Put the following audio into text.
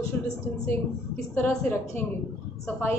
Social distancing किस तरह से रखेंगे, सफाई।